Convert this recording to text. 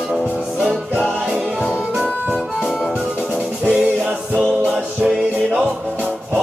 So geil. Ja, so eine schöne Nacht.